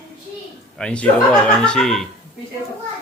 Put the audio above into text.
80 तो बघ, 80.